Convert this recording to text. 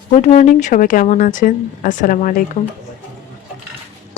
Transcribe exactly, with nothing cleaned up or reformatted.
Good morning, সবাই কেমন আছেন? আসসালামু আলাইকুম।